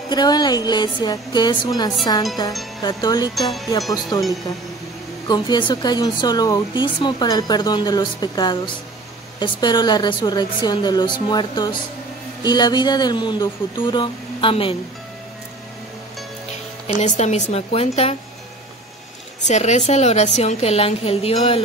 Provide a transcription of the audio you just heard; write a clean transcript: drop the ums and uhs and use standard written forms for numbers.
Creo en la Iglesia, que es una santa, católica y apostólica. Confieso que hay un solo bautismo para el perdón de los pecados. Espero la resurrección de los muertos y la vida del mundo futuro. Amén. En esta misma cuenta se reza la oración que el ángel dio a